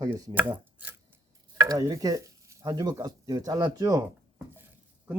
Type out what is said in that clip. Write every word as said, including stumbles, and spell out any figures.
하겠습니다. 자, 이렇게 한 주먹 잘랐죠?